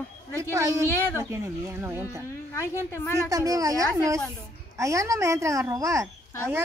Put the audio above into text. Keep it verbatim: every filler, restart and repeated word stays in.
Le tienen miedo. Le tienen miedo, no entran. Mm, hay gente mala. Sí, también allá no es, cuando... allá no me entran a robar. Allá.